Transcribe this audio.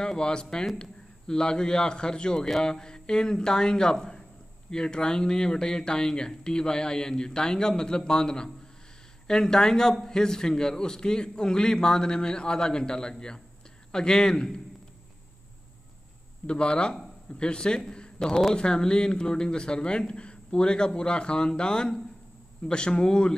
Was spent लग गया, खर्च हो गया। इन टाइंग अप, ये ट्राइंग नहीं है बेटा, ये टाइंग है, TYING, tying up मतलब बांधना। In tying up his finger, उसकी उंगली बांधने में आधा घंटा लग गया। अगेन दोबारा फिर से, the whole family including the servant, पूरे का पूरा ख़ानदान बशमूल।